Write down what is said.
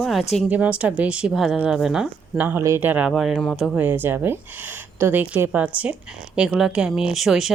আর চিংড়ি মাছটা বেশি ভাজা যাবে না, না হলে এটা রাবারের মতো হয়ে যাবে। তো দেখতেই পাচ্ছেন এগুলোকে আমি সরিষা।